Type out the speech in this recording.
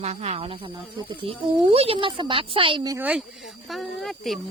มาหาวนะคะเนาะ คือกะทิ อู้ย อย่ามาสะบัดใส่แม่เฮ้ย ป้าด เต็ม